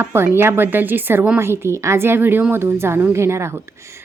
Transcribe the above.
आपण याबद्दलची सर्व माहिती आज या व्हिडिओमधून जाणून घेणार आहोत.